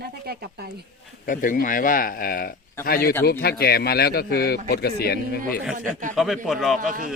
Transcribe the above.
นะถ้าแกกลับไป ก็ถึงหมายว่าถ้า YouTube ถ้าแก่มาแล้วก็คือปลดเกษียณใช่ไหมพี่ เขาไม่ปลดหรอกก็คือ